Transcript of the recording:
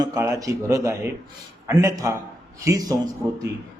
काळाची गरज आहे, अन्यथा ही संस्कृती.